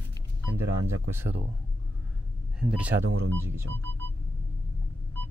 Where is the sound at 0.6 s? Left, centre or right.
Right.